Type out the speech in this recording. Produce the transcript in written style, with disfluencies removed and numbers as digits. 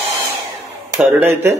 Third అయితే.